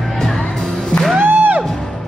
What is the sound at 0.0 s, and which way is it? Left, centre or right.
Music, centre.